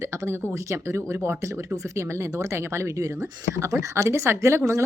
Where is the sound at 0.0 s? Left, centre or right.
Right.